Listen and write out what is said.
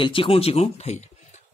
ચીકણું ચીકણું થઈ જાય.